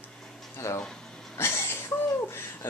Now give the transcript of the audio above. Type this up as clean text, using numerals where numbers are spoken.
Hello.